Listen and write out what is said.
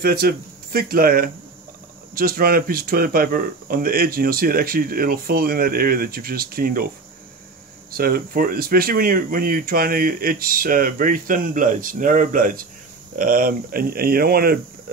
If it's a thick layer, just run a piece of toilet paper on the edge and you'll see it actually, it'll fill in that area that you've just cleaned off. So especially when you're trying to etch very thin blades, narrow blades, and you don't want to